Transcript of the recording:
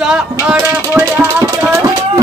आड़े होया करती।